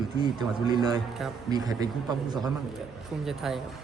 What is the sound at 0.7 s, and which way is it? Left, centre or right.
Speech, centre.